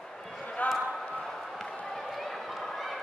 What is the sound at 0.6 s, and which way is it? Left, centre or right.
Basketball bounce, left.